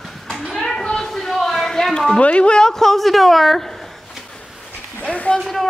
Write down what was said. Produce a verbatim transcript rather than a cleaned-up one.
You better close the door. Yeah, Mom. We will close the door. You better close the door.